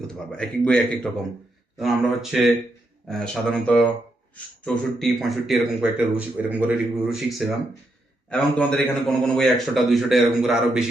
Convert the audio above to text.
করতে পারবা। এক এক বই এক এক রকম। যেমন আমরা হচ্ছে সাধারণত 64, 65 এরকম কয়েকটা রুল এরকম করে রুল শিখছিলাম, এবং তোমাদের এখানে কোনো কোনো বই 100টা 200টা এরকম করে আরো বেশি।